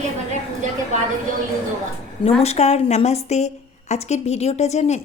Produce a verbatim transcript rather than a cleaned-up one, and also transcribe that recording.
बन रहा है, पूजा के बाद जो यूज होगा। নমস্কার, নমস্তে। আজকের ভিডিওটা জানেন।